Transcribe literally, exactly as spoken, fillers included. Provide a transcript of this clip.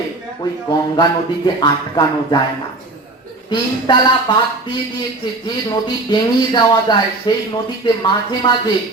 ওই গঙ্গা নদীকে আটকানো যায় না। তিনতলা বাদ দিয়ে দিয়েছে, যে নদী ডিঙিয়ে যাওয়া যায় সেই নদীতে মাঝে মাঝে।